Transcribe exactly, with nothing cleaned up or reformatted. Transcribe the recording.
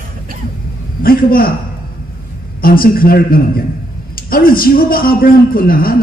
Maikoba ansing knarik na manggen. Aru Jehovah Abraham ko naha.